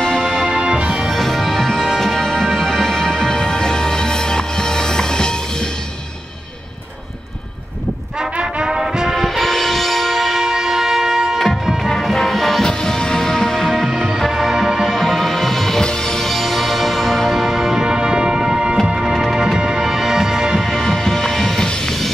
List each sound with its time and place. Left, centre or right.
0.0 s music: centre
8.2 s music: centre
9.1 s music: centre
14.3 s music: centre
19.1 s music: centre
20.5 s music: centre